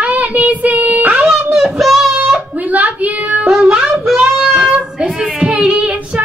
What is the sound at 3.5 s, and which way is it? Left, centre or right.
Child singing, centre.